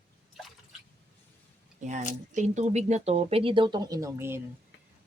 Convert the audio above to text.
Yan. Ito yung tubig na to, pwede daw tong inumin.